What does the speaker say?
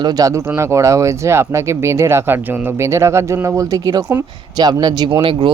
জাদুটোনা করা হয়েছে আপনাকে বেঁধে রাখার জন্য। বেঁধে রাখার জন্য বলতে কীরকম, যে আপনার জীবনে গ্রোথ।